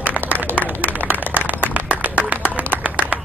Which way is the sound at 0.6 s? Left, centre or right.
Right.